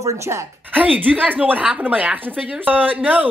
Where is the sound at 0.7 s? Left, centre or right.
Right.